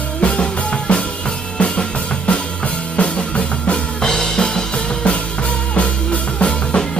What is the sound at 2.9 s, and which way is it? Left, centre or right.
Music, left.